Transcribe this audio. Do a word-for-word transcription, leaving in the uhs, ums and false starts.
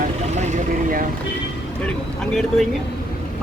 எடுங்க, அங்கே எடுத்து வைங்க.